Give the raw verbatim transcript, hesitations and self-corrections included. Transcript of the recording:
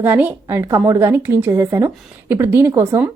కానీ and commode కానీ clean చేసేసాను. ఇప్పుడు దీనికోసం.